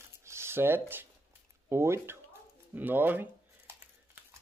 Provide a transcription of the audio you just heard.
7, 8, 9.